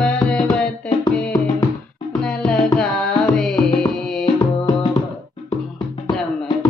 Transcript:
पर्वत पे न लगावे वो। डमरू।